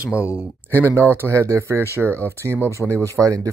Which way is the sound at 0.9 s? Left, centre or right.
Right.